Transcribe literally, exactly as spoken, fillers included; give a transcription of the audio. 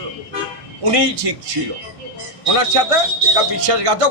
উনিই ঠিক ছিল, ওনার সাথে বিশ্বাসঘাতক।